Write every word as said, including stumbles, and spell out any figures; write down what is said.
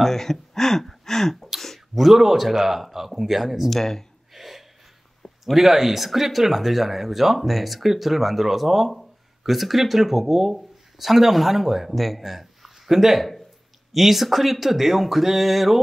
네. 무료로 제가 어, 공개하겠습니다. 네. 우리가 이 스크립트를 만들잖아요. 그죠? 네. 스크립트를 만들어서 그 스크립트를 보고 상담을 하는 거예요. 네. 네. 근데 이 스크립트 내용 그대로